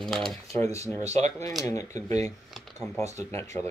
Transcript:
Now throw this in your recycling and it can be composted naturally.